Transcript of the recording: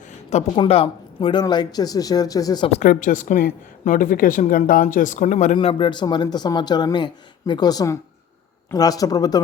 తప్పకుండా వీడియోను లైక్ చేసి, షేర్ చేసి, సబ్స్క్రైబ్ చేసుకుని నోటిఫికేషన్ గంట ఆన్ చేసుకోండి. మరిన్ని అప్డేట్స్, మరింత సమాచారాన్ని మీకోసం రాష్ట్ర ప్రభుత్వం.